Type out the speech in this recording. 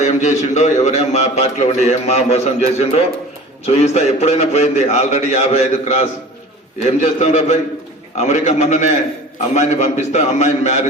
ఏం చేసిండో, ఎవరేం మా పార్టీలో ఉండి ఏం మా మోసం చేసిండో చూపిస్తా. ఎప్పుడైనా పోయింది, ఆల్రెడీ 55 క్రాస్. ఏం చేస్తాం రాబాయ్? అమెరికా మొన్ననే అమ్మాయిని పంపిస్తా, అమ్మాయిని మ్యారేజ్.